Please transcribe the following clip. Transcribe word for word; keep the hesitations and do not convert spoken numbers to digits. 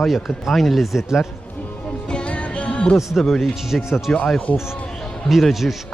Yakın. Aynı lezzetler. Burası da böyle içecek satıyor. Eichhof biracı şu.